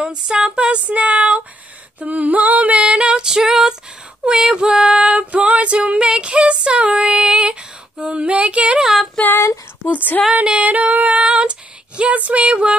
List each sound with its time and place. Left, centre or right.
0.0 s female singing: right
3.3 s female singing: centre
4.8 s female singing: right
7.0 s child singing: centre
8.0 s female singing: right
8.8 s female singing: centre
9.8 s a sound: left
10.6 s female singing: right